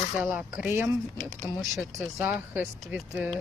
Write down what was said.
Взяла крем, тому що це захист від